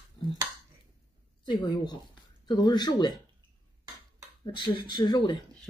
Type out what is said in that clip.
这个又好，这都是瘦的，那吃肉的。